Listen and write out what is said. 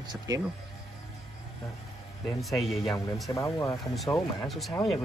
Sạch kém luôn. Đó. Để em xây về dòng để em sẽ báo thông số mã số 6 nha.